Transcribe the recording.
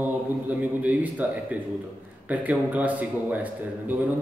Dal mio punto di vista è piaciuto, perché è un classico western dove non